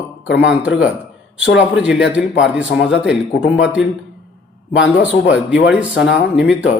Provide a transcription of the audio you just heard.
क्रमांतर्गत सोलापूर जिल्ह्यातील पारधी समाजातील कुटुंबातील बांधवासोबत दिवाळी सणानिमित्त.